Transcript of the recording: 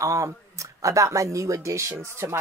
about my new additions to my